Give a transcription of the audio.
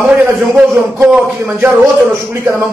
Pamoja na viongozi wa mkoa wa Kilimanjaro wote wanaoshughulika na mambo.